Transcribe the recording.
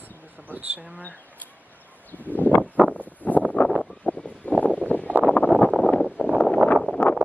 Sobie zobaczymy.